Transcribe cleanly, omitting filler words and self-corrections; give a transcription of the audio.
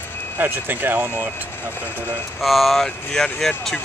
How'd you think Alan looked out there today? He had two.